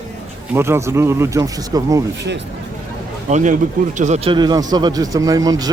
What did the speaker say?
Można ludziom wszystko wmówić. Wszystko. Oni jakby, kurczę, zaczęli lansować, że jestem najmądrzejszy.